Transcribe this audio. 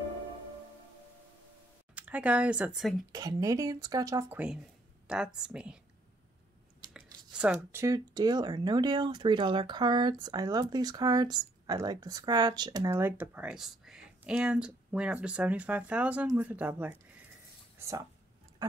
Hi guys, it's the Canadian Scratch Off Queen. That's me. So, two deal or no deal, $3 cards. I love these cards. I like the scratch and I like the price. And went up to 75,000 with a doubler. So, I'm